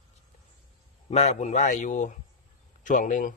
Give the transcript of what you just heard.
มาวุ่นวายอยู่ช่วงหนึ่ง